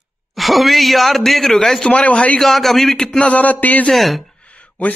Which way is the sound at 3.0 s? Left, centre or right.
Left.